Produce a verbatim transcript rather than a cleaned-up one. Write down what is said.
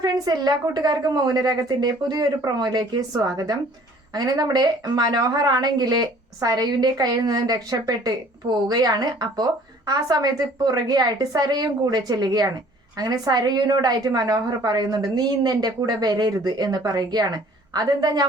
Friends, എല്ലാ കൂട്ടുകാർക്കും മൗനരാഗത്തിന്റെ പുതിയൊരു പ്രൊമോയിലേക്ക് സ്വാഗതം. അങ്ങനെ നമ്മുടെ മനോഹർ ആണെങ്കിൽ സരയുവിന്റെ കയ്യിൽ നിന്ന് രക്ഷപ്പെട്ട് പോവുകയാണ്. അപ്പോൾ ആ സമയത്ത് പുറകെയായിട്ട് സരയും കൂടെ ചെല്ലുകയാണ്. അങ്ങനെ സരയുവിനോടായിട്ട് മനോഹർ പറയുന്നുണ്ട്, നീ ഇന്ന് എന്റെ കൂടെ വരരുത് എന്ന് പറയുകയാണ്. അതെന്താ ഞാൻ